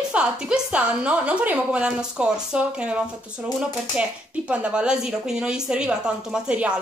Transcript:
Infatti quest'anno non faremo come l'anno scorso, che ne avevamo fatto solo uno perché Pippo andava all'asilo, quindi non gli serviva tanto materiale.